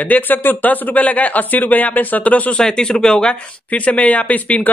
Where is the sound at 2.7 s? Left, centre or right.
Centre.